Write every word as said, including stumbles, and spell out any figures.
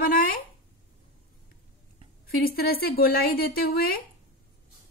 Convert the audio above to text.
बनाएं, फिर इस तरह से गोलाई देते हुए।